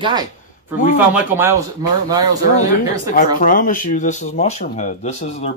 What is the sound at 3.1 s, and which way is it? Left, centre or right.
Speech, left.